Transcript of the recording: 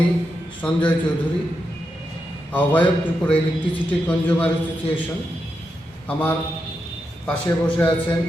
সঞ্জয় চৌধুরী, আহ্বায়ক, Tripura electricity consumer association. আমার পাশে বসে আছেন।